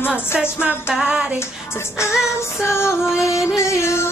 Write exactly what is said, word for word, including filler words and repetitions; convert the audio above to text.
On, touch my body, 'cause I'm so into you.